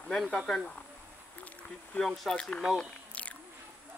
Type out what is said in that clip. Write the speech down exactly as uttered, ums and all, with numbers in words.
Men kakan kiyong sasi maur.